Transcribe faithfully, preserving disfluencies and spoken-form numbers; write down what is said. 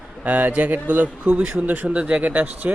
জ্যাকেটগুলো খুবই সুন্দর সুন্দর জ্যাকেট আসছে।